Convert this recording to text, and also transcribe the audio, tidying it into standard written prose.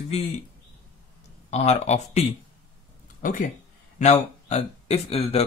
VR of t. Okay, now if the